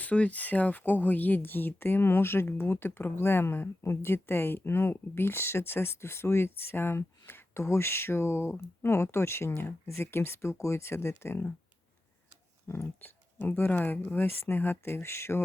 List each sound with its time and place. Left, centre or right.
0.0 s speech: left
7.6 s speech: left
12.6 s speech: left
13.0 s speech: left